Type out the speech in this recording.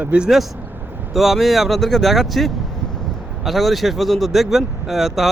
Business. তো আমি আপনাদেরকে দেখাচ্ছি, আশা করি শেষ পর্যন্ত দেখবেন।